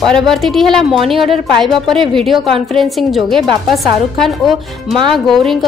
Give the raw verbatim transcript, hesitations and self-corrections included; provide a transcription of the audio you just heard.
ପରବର୍ତ୍ତୀଟି ହେଲା, money order ପାଇବା ପରେ ଭିଡିଓ କନଫରେନ୍ସିଂ ଯୋଗେ ବାପା ଶାହରୁଖ ଖାନ ଓ ମା ଗୌରୀଙ୍କ।